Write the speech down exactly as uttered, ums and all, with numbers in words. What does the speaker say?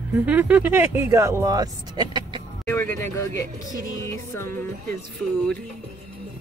He got lost. We're gonna go get Kitty some his food.